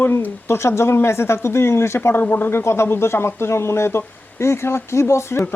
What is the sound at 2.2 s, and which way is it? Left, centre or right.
Speech, left.